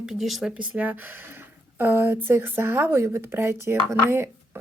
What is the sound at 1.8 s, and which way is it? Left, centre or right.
Speech, right.